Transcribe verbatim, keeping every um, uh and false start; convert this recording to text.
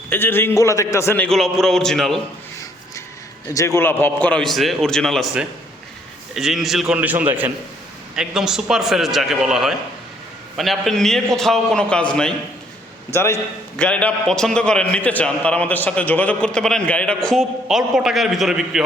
এই যে রিংগুলা দেখতেছেন, এগুলো পুরো অরিজিনাল, যেগুলা ভপ করা হয়েছে অরিজিনাল আছে। এই যে ইঞ্জিন কন্ডিশন দেখেন, একদম সুপার ফ্রেশ যাকে বলা হয়, মানে আপনি নিয়ে কোথাও কোনো কাজ নাই। যারা এই গাড়িটা পছন্দ করেন, নিতে চান, তারা আমাদের সাথে যোগাযোগ করতে পারেন। গাড়িটা খুব অল্প টাকার ভিতরে বিক্রি।